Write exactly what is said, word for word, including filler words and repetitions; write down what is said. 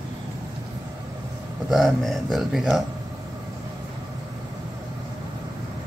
그 다음에 넓이가.